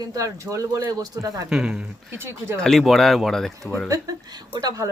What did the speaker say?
কিন্তু আর ঝোল বলে বস্তুটা থাকবে না, কিছুই খুঁজে পাবে খালি বড়া আর বড়া দেখতে পারবে। ওটা ভালো।